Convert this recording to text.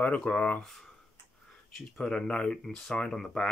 Photograph. She's put a note and signed on the back.